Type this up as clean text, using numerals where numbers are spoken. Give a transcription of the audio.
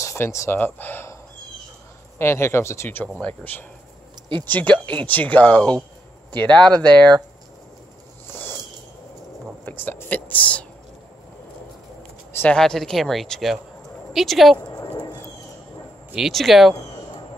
Fence up. And here comes the two troublemakers. Ichigo, Ichigo, get out of there. I'll fix that fence. Say hi to the camera, Ichigo. Ichigo! Ichigo!